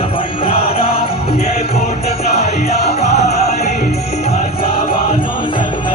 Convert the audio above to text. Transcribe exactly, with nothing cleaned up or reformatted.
भंडारा ये कोट काया बाई.